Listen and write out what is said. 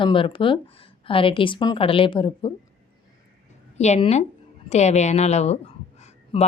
பருப்பு, அரை டீஸ்பூன் கடலைப்பருப்பு, எண்ணெய் தேவையான அளவு.